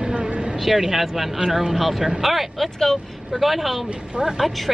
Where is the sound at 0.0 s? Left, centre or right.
Centre.